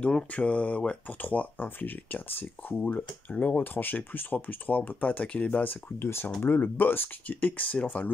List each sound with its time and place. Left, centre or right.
0.3 s speech: left
3.7 s speech: left
6.0 s speech: left
6.4 s speech: left
7.3 s speech: left